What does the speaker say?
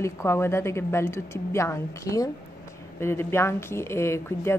Qua, guardate che belli, tutti bianchi, vedete, bianchi, e qui dietro.